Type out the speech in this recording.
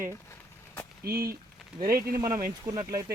ఈ వెరైటీని మనం ఎంచుకున్నట్లయితే.